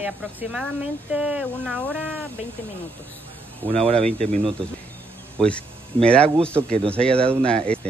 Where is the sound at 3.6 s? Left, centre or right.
Right.